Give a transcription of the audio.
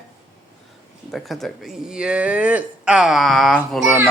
দেখা যাক। ইয়ে হলো না।